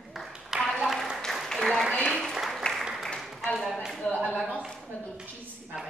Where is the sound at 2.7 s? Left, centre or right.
Centre.